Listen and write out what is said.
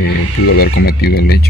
Pudo haber cometido el hecho.